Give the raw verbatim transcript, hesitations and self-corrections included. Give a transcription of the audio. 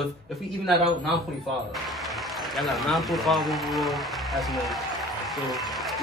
If, if we even that out, nine point five. Y'all got a nine point five overall. That's nice. So.